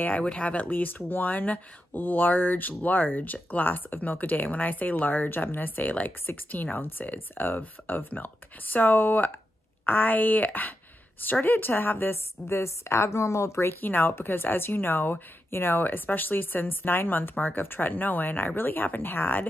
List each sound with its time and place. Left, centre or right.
0.0 s a woman's voice: left
13.7 s speech: left